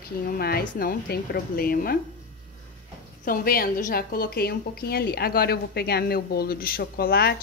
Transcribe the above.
Pouquinho mais, não tem problema. Estão vendo? Já coloquei um pouquinho ali. Agora eu vou pegar meu bolo de chocolate.